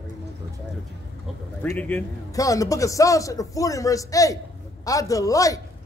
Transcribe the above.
Okay. Read it again. Come, the book of Psalms chapter 40 and verse 8. I delight